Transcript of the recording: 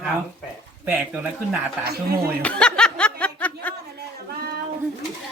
เอาแปลกตรงนั้นคือหน้าตาคือโมอยู่